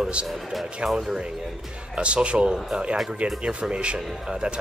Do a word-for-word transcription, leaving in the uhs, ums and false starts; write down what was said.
And uh, calendaring and uh, social uh, aggregated information, uh, that type.